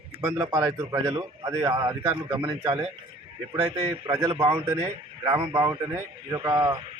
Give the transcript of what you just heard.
ఇబ్బందుల పాలవుతారు ప్రజలు. అది అధికారులు గమనించాలి. ఎప్పుడైతే ప్రజలు బాగుంటేనే, గ్రామం బాగుంటేనే ఇది ఒక.